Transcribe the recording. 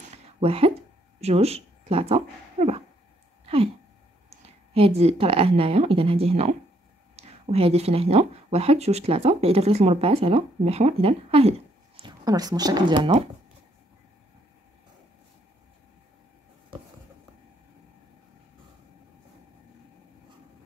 1 2 3 4. ها هي هادي طالعه هنايا، إذا هادي هنا وهادي فينا هنا، 1 2 3، بعيدة 3 المربعات على المحور. إذا ها هي. ونرسموا الشكل ديالنا.